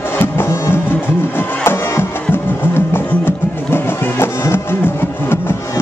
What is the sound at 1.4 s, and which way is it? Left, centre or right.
Music, left.